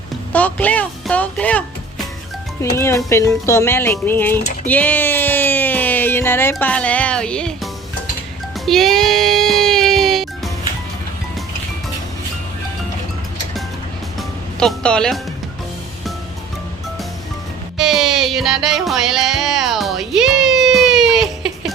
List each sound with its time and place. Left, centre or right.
0.3 s speech: centre
8.6 s music: centre
14.2 s music: centre
17.7 s music: centre